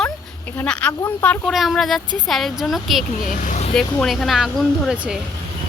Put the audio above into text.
এখানে আগুন পার করে আমরা যাচ্ছি স্যারের জন্য কেক নিয়ে। দেখুন এখানে আগুন ধরেছে।